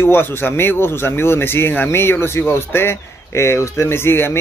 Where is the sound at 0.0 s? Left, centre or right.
Left.